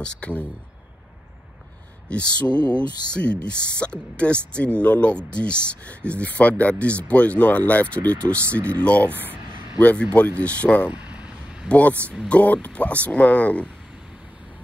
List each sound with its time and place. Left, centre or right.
0.0 s speech: left
2.0 s speech: left
9.3 s a sound: left
10.4 s speech: left
10.9 s vehicle: right
11.7 s speech: left